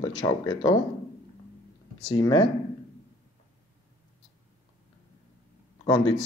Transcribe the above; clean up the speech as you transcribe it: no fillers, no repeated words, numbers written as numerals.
და ჩავკეტო. მძიმე.